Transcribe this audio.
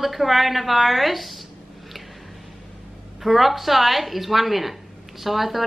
The coronavirus. Peroxide is 1 minute. So I thought